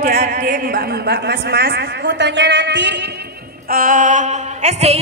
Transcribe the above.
Adik-adik, mbak-mbak, mas-mas, rutenya nanti SD.